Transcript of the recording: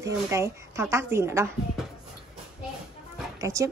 Thêm cái thao tác gì nữa đâu. Cái chiếc.